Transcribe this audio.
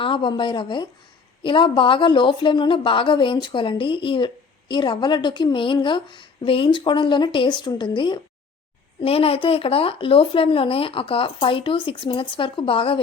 ఆ బొంబాయి రవ్వే. ఇలా బాగా లో ఫ్లేమ్లోనే బాగా వేయించుకోవాలండి. ఈ రవ్వ లడ్డుకి మెయిన్గా వేయించుకోవడంలోనే టేస్ట్ ఉంటుంది. నేనైతే ఇక్కడ లో ఫ్లేమ్లోనే ఒక 5 to 6 minutes వరకు బాగా.